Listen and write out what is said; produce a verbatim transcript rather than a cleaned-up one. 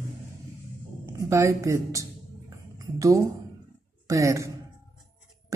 बाइपेड दो पैर।